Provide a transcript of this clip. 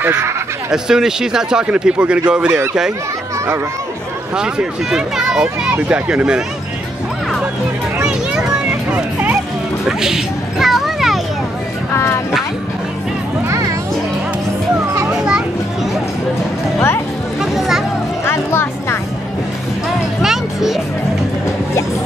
As soon as she's not talking to people, we're going to go over there, okay? All right. Huh? She's here. She's just, I'll be back here in a minute. Wait, you go to her church? How old are you? 9. 9? Have you lost a tooth? What? Have you lost a tooth? I've lost 9. 9 teeth? Yes.